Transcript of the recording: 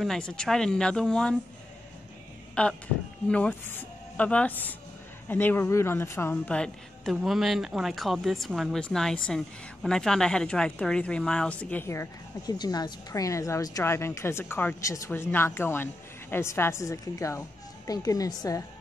Nice. I tried another one up north of us, and they were rude on the phone, but the woman, when I called this one, was nice. And when I found I had to drive 33 miles to get here, I kid you not, I was praying as I was driving because the car just was not going as fast as it could go. Thank goodness.